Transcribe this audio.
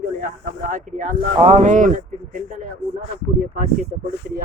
கபர் ஆக்கிறியா அல்லாஹ். ஆமீன். தென்றலை உணரக்கூடிய பாக்கியத்தை கொடுத்திரியா.